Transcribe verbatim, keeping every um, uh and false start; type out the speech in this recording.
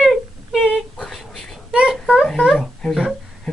Here we go. Here we go.